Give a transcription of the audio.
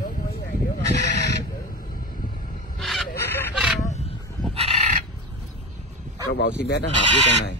Con bò Sibet nó hợp với con này.